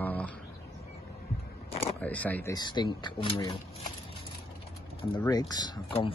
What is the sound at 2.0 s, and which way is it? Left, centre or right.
Speech, centre.